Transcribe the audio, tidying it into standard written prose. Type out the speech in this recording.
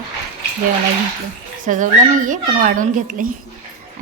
जेवायला घेतले. सजवलं नाही आहे, पण वाढून घेतले.